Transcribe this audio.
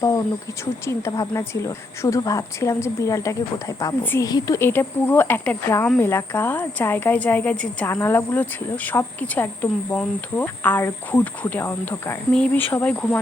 বা অন্য কিছুর চিন্তা ভাবনা ছিল, শুধু ভাবছিলাম যে বিড়ালটাকে কোথায় পাবো। যেহেতু এটা পুরো একটা গ্রাম এলাকা, জায়গায় জায়গায় যে জানালাগুলো ছিল সব কিছু একদম বন্ধ আর ঘুটঘুটে অন্ধকার। মেবি সবাই ঘুমানো।